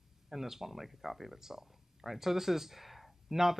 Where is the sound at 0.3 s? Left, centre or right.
Centre.